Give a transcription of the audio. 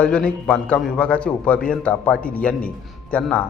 सार्वजनिक बांधकाम विभागाचे उपअभियंता पाटील यांनी त्यांना.